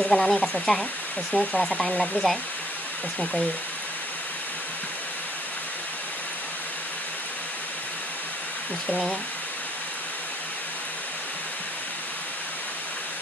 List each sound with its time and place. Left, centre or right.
0.0 s speech: centre
1.3 s speech: centre
1.8 s speech: centre